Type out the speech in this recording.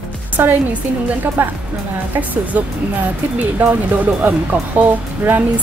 Sau đây mình xin hướng dẫn các bạn là cách sử dụng thiết bị đo nhiệt độ độ ẩm cỏ khô Dramin.